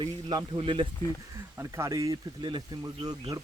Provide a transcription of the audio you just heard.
लांब ठेवलेली असती आणि काडी फेकलेली असते, मग घड.